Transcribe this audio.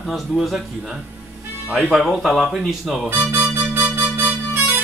Nas duas aqui, né? Aí vai voltar lá para o início de novo.